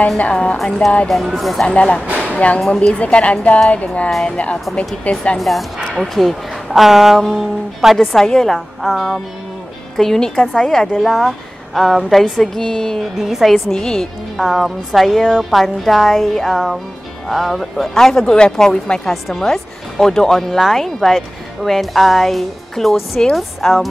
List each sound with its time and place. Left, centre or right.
0.2 s a woman's voice: left
1.0 s speech: centre
1.7 s a woman's voice: left
4.1 s speech: centre
5.1 s a woman's voice: left
5.4 s speech: centre
13.2 s speech: centre
17.9 s speech: centre